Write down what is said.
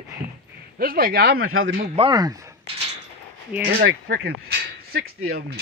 This is like the Amish, how they move barns. Yeah. There's like freaking 60 of them.